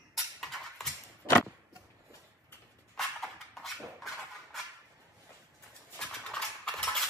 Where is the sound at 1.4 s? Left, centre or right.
Left.